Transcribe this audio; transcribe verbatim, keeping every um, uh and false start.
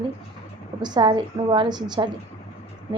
ఒకసారి నువ్వు ఆలోచించాలి.